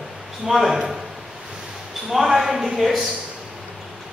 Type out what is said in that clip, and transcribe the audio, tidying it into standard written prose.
Small I. Small I indicates.